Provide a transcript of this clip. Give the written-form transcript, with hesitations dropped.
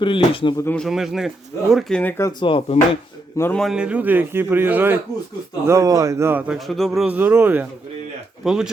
Прилично, тому що ми ж не орки і не кацапи. Ми нормальні люди, які приїжджають. Закуску ставити. Давай, да. Так що доброго здоров'я. Привіт.